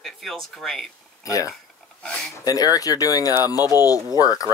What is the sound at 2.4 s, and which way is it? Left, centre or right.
Speech, left.